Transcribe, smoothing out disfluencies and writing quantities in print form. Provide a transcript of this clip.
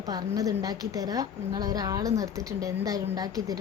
പറഞ്ഞത് ഉണ്ടാക്കി തരാം, നിങ്ങളൊരാൾ നിർത്തിയിട്ടുണ്ട്, എന്തായാലും ഉണ്ടാക്കി തരും.